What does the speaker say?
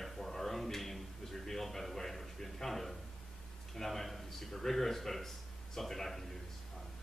Therefore our own being is revealed by the way in which we encounter them. And that might not be super rigorous, but it's something I can use.